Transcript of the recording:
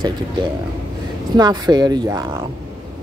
Take it down. It's not fair to y'all.